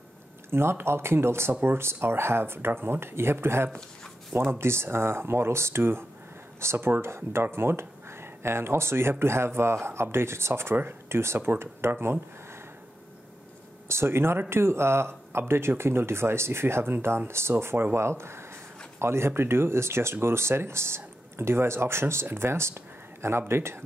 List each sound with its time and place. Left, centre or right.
0.5 s speech: right
13.8 s speech: right